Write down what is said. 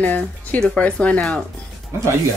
She the first one out. That's why you got.